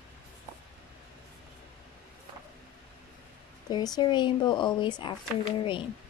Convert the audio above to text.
There's a rainbow always after the rain.